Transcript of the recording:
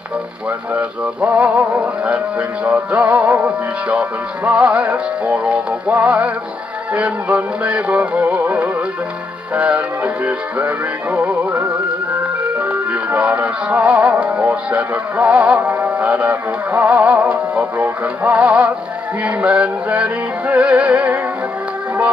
When there's a lull and things are dull, he sharpens knives for all the wives in the neighborhood, and he's very good. He'll darn a sock or set a clock, an apple cart, a broken heart. He mends anything.